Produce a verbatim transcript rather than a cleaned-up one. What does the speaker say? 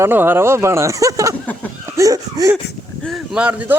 નો હારો હો ભાણા. માર દીધો.